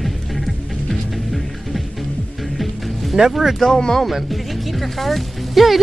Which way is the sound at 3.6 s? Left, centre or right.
Centre.